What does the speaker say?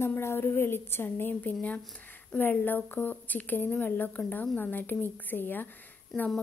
നമ്മുടെ ആ ഒരു വെളിച്ചെണ്ണയും പിന്നെ വെള്ളമൊക്കെ ചിക്കനിൽ നിന്ന് വെള്ളമൊക്കെ ഉണ്ടാവും, നന്നായിട്ട് മിക്സ് ചെയ്യുക.